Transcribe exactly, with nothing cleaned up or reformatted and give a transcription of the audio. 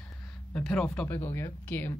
मैं फिर of topic हो गया कि।